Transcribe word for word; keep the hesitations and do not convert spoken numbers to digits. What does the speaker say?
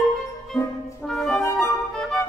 (no speech)